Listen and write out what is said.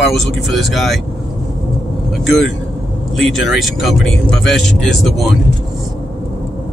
I was looking for this guy, a good lead generation company. Bhavesh is the one.